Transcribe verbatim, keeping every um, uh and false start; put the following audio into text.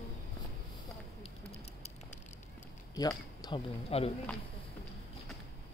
いや、多分ある。